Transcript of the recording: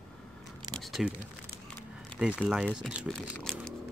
Oh, it's two there. There's the layers. Let's rip this off.